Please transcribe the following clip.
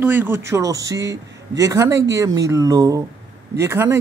দুই গুচ্ছ রশ্মি যেখানে গিয়ে মিলল, যেখানে।